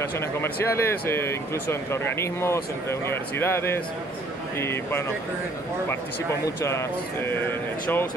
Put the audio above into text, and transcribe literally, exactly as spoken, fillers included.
Relaciones comerciales, eh, incluso entre organismos, entre universidades, y bueno, participo en muchos eh, shows.